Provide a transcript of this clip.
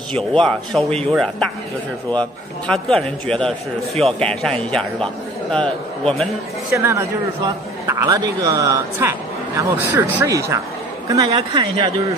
油啊稍微有点大，就是说他个人觉得是需要改善一下，是吧？我们现在呢，就是说打了这个菜，然后试吃一下，跟大家看一下，就是。